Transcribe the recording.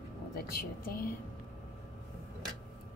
बहुत अच्छे होते हैं।